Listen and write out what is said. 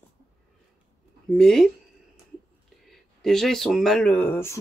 Mais déjà, ils sont mal foutus.